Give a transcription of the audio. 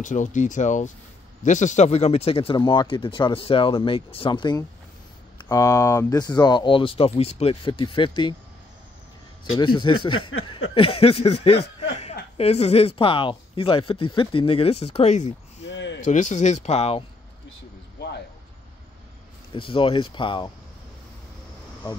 Into those details. This is stuff we're going to be taking to the market to try to sell and make something. This is all the stuff we split 50-50. So this is his this is his pile. He's like 50-50, nigga. This is crazy. Yeah. So this is his pile. This shit is wild. This is all his pile of